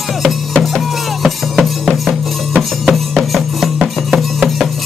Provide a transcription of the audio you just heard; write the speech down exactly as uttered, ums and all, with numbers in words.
(no speech)